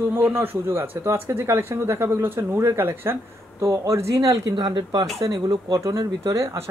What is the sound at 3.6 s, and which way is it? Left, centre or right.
Speech, right.